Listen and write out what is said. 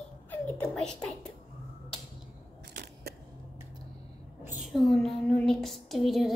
ನನಗೆ ತುಂಬ ಇಷ್ಟ ಆಯಿತು. ಸೊ ನಾನು ನೆಕ್ಸ್ಟ್ ವಿಡಿಯೋದಲ್ಲಿ.